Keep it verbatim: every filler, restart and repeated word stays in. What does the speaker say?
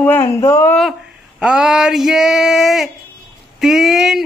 One दो और ये तीन।